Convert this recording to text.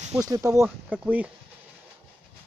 После того, как вы их